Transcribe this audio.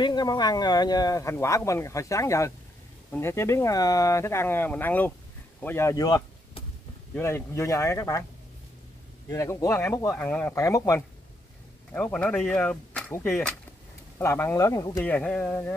Biến cái món ăn thành quả của mình hồi sáng giờ, mình sẽ chế biến thức ăn mình ăn luôn. Bây giờ dừa này dừa nhà nha các bạn, dừa này cũng của thằng em út, thằng em út mình, em út mình nó đi Củ Chi rồi, nó làm ăn lớn như Củ Chi rồi.